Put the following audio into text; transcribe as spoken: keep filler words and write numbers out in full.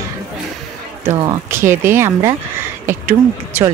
তো খেয়ে দিয়ে আমরা একটু চলে।